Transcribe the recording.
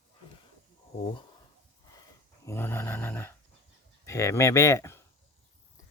โห นั่นๆๆๆ แผ่แม่แบ้